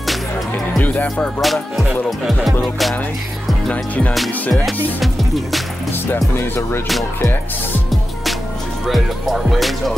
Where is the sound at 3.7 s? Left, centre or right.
Left.